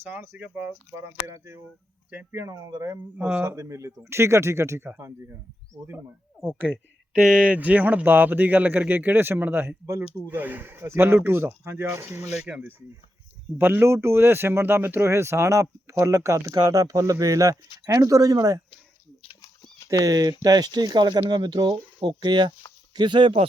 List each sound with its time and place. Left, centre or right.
0.0 s speech: right
0.9 s speech: right
3.2 s speech: centre
3.4 s speech: right
7.1 s speech: centre; by 12.2 s right
12.3 s speech: centre
13.6 s speech: right
19.9 s speech: right